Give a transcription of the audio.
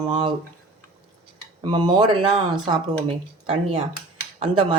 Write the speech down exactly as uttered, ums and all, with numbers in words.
மாவு நம்ம மோரெல்லாம் சாப்பிடுவோமே தண்ணியாக, அந்த மாதிரி.